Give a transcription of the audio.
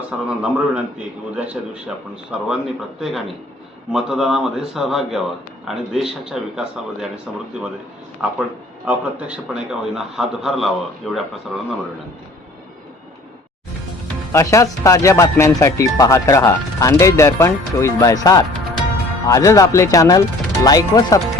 सर्वांना नम्र विनंती आहे की उद्याच्या दिवशी आपण सर्वांनी, प्रत्येकाने मतदानामध्ये सहभाग घ्यावा आणि देशाच्या विकासामध्ये आणि समृद्धीमध्ये आपण अप्रत्यक्षपणे का होईना हातभार लावावा, एवढी आपल्या सर्वांना नम्र विनंती. अशाच ताज्या बातम्यांसाठी पाहत रहा खानदेश दर्पण 24x7. आजच आपले चॅनल लाईक व सबस्क्राईब.